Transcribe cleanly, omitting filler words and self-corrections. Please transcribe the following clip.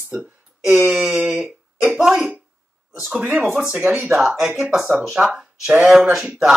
E poi scopriremo forse che Alita è che passato c'ha? C'è una città.